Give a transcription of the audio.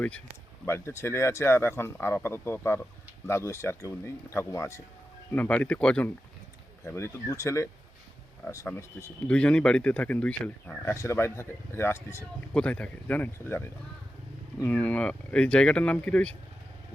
রয়েছে? বাড়িতে ছেলে আছে, আর এখন আর আপাতত তার দাদু এসছে, আর কেউ নেই, ঠাকুমা আছে। না, বাড়িতে কজন? ফ্যামিলি তো দু ছেলে আর স্বামী স্ত্রী ছিল। দুইজনই বাড়িতে থাকেন, দুই ছেলে? হ্যাঁ, এক ছেলে বাড়িতে থাকে, সে আসতেছে। কোথায় থাকে জানেন? সেটা জানি না। এই জায়গাটার নাম কি রয়েছে?